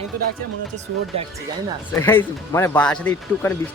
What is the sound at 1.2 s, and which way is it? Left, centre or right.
Speech, centre.